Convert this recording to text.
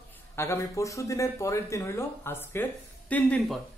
আগামী পরশু দিনের পরের দিন হইল আজকে 3 দিন পর।